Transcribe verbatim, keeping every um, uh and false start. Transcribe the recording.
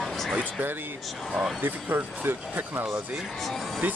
It's very uh, difficult technology. This